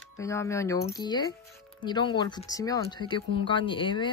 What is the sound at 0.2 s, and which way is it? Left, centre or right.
Speech, centre.